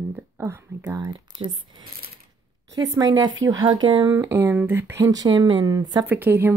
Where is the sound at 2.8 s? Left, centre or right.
Right.